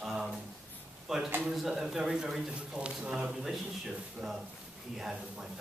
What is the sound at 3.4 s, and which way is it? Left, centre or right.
Speech, centre.